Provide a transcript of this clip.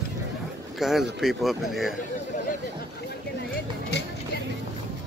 Kinds of people up in here.